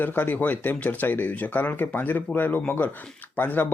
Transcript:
બેદરકારી હોય તેમ ચર્ચાઈ રહ્યું છે, કારણ કે પાંજરે પુરાયેલો મગર પાંજરા.